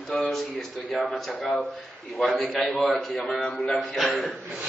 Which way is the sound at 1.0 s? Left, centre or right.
Centre.